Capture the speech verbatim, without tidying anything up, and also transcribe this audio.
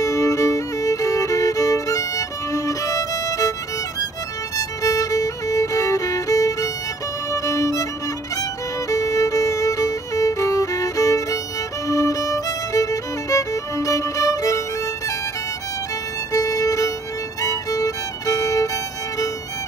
(no speech)